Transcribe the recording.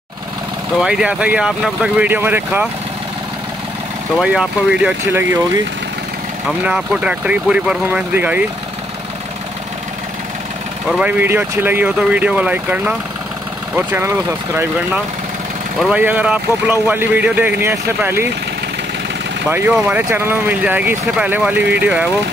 तो भाई जैसा कि आपने अब तक वीडियो में देखा, तो भाई आपको वीडियो अच्छी लगी होगी। हमने आपको ट्रैक्टर की पूरी परफॉर्मेंस दिखाई। और भाई वीडियो अच्छी लगी हो तो वीडियो को लाइक करना और चैनल को सब्सक्राइब करना। और भाई अगर आपको प्लाऊ वाली वीडियो देखनी है इससे पहले भाई वो हमारे चैनल में मिल जाएगी, इससे पहले वाली वीडियो है वो।